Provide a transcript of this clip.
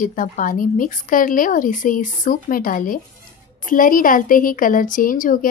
जितना पानी मिक्स कर ले और इसे इस सूप में डालें। स्लरी डालते ही कलर चेंज हो गया।